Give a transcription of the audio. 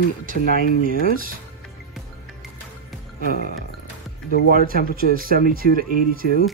To 9 years. The water temperature is 72 to 82.